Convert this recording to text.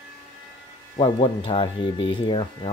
Why wouldn't he be here?